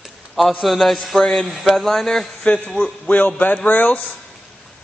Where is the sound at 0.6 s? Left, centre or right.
Centre.